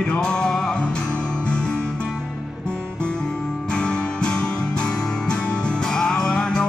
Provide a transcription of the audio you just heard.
Door. Ah, well, I know.